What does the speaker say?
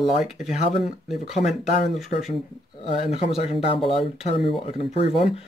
Like, if you haven't, leave a comment down in the description, in the comment section down below, telling me what I can improve on.